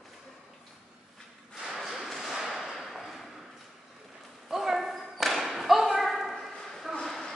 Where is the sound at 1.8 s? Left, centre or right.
Centre.